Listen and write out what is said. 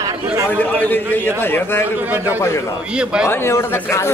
अहिले यता हेर्दा उता नपाइएला। होइन, एउटा त।